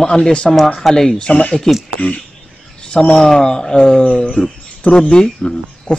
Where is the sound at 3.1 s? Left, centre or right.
Centre.